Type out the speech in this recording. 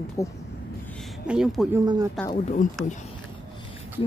Ko. Ngayon po yung mga tao doon po. Yung